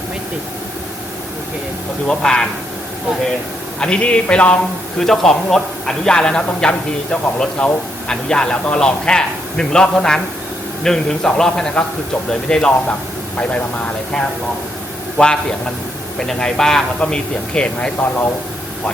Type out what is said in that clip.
ไม่ติด โอเค ก็คือว่าผ่าน โอเค อันนี้ที่ไปลองคือเจ้าของรถอนุญาตแล้วนะต้องย้ำอีกทีเจ้าของรถเขาอนุญาตแล้วก็ลองแค่หนึ่งรอบเท่านั้น1 ถึง 2 รอบแค่นั้นก็คือจบเลยไม่ได้ลองแบบไปไปมาๆอะไรแค่ลองว่าเสียงมันเป็นยังไงบ้าง แล้วก็มีเสียงเคกไหมตอนเราถอย